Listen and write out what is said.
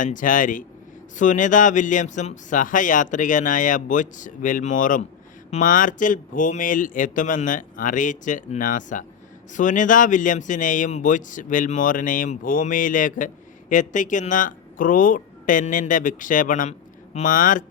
സഞ്ചാരി സുനിത വില്യംസും സഹയാത്രികനായ ബുച്ച് വിൽമോറും മാർച്ചിൽ ഭൂമിയിൽ എത്തുമെന്ന് അറിയിച്ച് നാസ. സുനിത വില്യംസിനെയും ബുച്ച് വിൽമോറിനെയും ഭൂമിയിലേക്ക് എത്തിക്കുന്ന ക്രൂ 10-ന്റെ വിക്ഷേപണം മാർച്ച്.